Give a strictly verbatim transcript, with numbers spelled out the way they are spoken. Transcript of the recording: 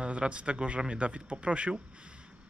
Z racji tego, że mnie Dawid poprosił.